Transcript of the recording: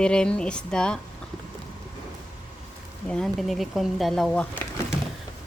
Rin isda. Yan, binili ko ng dalawa.